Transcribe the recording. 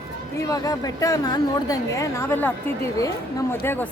ಇವಾಗ ಬೆಟ್ಟ ನಾನು ನೋಡ್ದಂಗೆ ನಾವೆಲ್ಲ ಹತ್ತಿದ್ದೀವಿ ನಮ್ಮ ಮದುವೆಗೋಸ್ಕರ.